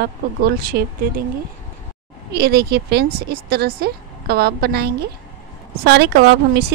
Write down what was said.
को गोल शेप दे देंगे। ये देखिए फ्रेंड्स, इस तरह से कबाब बनाएंगे। सारे कबाब हम इसी।